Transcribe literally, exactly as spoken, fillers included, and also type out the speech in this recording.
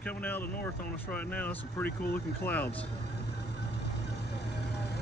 Coming out of the north on us right now. That's some pretty cool looking clouds.